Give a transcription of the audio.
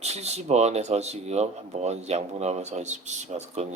70원에서 지금 한번 양봉 나면서 봤거든요.